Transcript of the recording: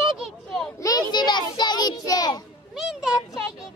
Segítség! Légy szíves, segítsél! Minden segítség!